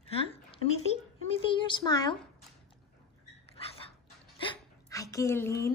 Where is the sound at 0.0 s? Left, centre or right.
Centre.